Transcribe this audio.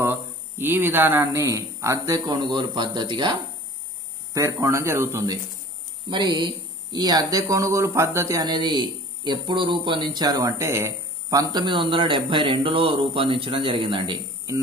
ఈ విధానాన్ని అద్దె కొనుగోలు పద్ధతిగా పేర్కొనడం జరుగుతుంది. మరి ఈ అద్దె కొనుగోలు పద్ధతి అనేది ఎప్పుడు రూపొందించారు అంటే 1972లో రూపొందించడం జరిగిందండి.